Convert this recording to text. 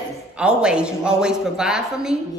Always. You always provide for me.